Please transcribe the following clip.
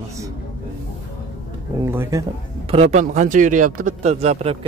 Bo'ldi aka. Propan qancha yuryapti bitta заправка?